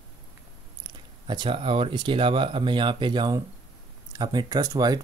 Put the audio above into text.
अच्छा, और इसके अलावा अब मैं यहाँ पे जाऊँ अपने ट्रस्ट वॉलेट।